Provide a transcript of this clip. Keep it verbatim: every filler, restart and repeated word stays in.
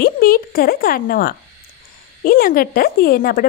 Beat කරගන්නවා. ඊළඟට තියෙන අපිට.